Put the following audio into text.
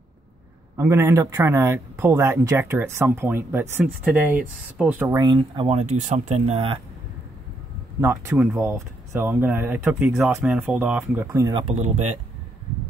I'm going to end up trying to pull that injector at some point, but since today it's supposed to rain, I want to do something not too involved. So I took the exhaust manifold off. I'm going to clean it up a little bit.